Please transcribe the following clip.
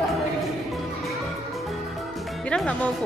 Kira nggak mau.